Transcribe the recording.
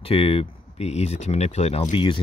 to be easy to manipulate. And I'll be using